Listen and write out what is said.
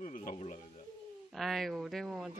잡으려고 그냥. 아이고, 우리 고모.